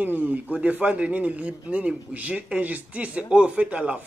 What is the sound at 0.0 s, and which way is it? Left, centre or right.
Speech, right.